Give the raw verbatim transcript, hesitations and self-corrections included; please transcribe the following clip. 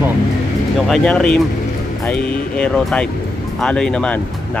Yung kanyang rim ay aero type, alloy naman.